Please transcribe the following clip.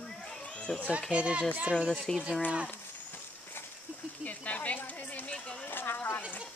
So it's okay to just throw the seeds around.